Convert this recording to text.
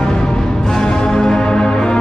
(no speech)